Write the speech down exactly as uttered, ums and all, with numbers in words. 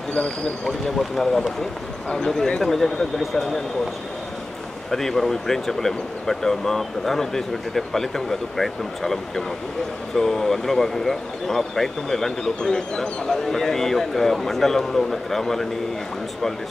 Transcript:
జిల్లా నుంచి మీరు పోటీ చేయబోతున్నారు కాబట్టి మీరు ఎంత మెజార్టీతో గెలుస్తారని అనుకోవచ్చు? అది మనం ఇప్పుడేం చెప్పలేము. బట్ మా ప్రధాన ఉద్దేశం ఏంటంటే ఫలితం కాదు, ప్రయత్నం చాలా ముఖ్యం మాకు. సో అందులో భాగంగా మా ప్రయత్నంలో ఎలాంటి లోపం లేకుండా ప్రతి ఒక్క మండలంలో ఉన్న గ్రామాలని, మున్సిపాలిటీస్.